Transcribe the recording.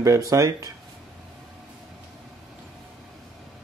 Website.